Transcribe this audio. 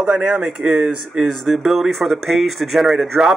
Dynamic is the ability for the page to generate a drop.